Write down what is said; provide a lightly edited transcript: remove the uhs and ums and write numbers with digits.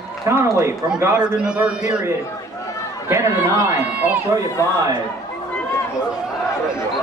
Connolly from Goddard in the third period. Canada 9, Australia 5.